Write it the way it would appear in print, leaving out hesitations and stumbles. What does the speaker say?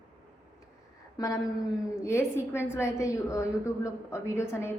మనం ఏ సీక్వెన్స్లో అయితే యూట్యూబ్లో వీడియోస్ అనేవి.